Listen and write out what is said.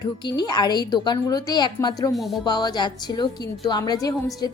ঢুকিনি। আর এই দোকানগুলোতেই একমাত্র মোমো পাওয়া যাচ্ছিল, কিন্তু আমরা যে হোমস্টেতে